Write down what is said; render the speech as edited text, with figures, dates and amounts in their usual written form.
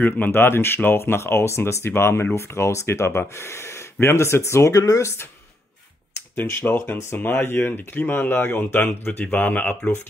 Führt man da den Schlauch nach außen, dass die warme Luft rausgeht. Aber wir haben das jetzt so gelöst. Den Schlauch ganz normal hier in die Klimaanlage und dann wird die warme Abluft